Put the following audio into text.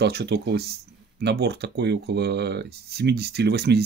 Что-то около, набор такой около 70 или 80.